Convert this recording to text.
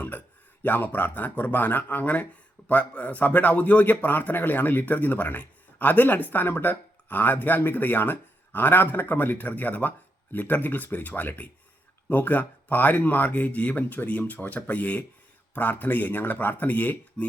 ഉണ്ട്. യാമപ്രാർത്ഥന, കുർബാന, അങ്ങനെ സഭയുടെ ഔദ്യോഗിക പ്രാർത്ഥനകളെയാണ് ലിറ്റർജി എന്ന് പറയണേ. അതിൽ അടിസ്ഥാനപ്പെട്ട ആധ്യാത്മികതയാണ് ആരാധനക്രമ ലിറ്റർജി അഥവാ ലിറ്റർജിക്കൽ സ്പിരിച്വാലിറ്റി. നോക്കുക, പാരിന്മാർഗേ ജീവൻ ചൊരിയും ശോശപ്പയ്യേ പ്രാർത്ഥനയെ, ഞങ്ങളെ പ്രാർത്ഥനയെ നീ